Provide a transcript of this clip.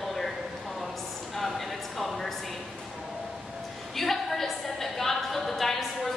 Older poems, and it's called Mercy. You have heard it said that God killed the dinosaurs.